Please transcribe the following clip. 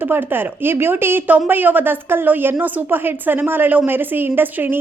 గుర్తుపడతారు. ఈ బ్యూటీ 90వ దశకంలో ఎన్నో సూపర్ హిట్ సినిమాలలో మెరిసి ఇండస్ట్రీని